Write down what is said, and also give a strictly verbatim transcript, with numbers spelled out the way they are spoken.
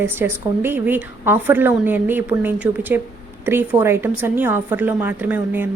చేసుకోండి. ఇవి ఆఫర్లో ఉన్నాయండి. ఇప్పుడు నేను చూపించే three four items అన్నీ ఆఫర్లో మాత్రమే ఉన్నాయి.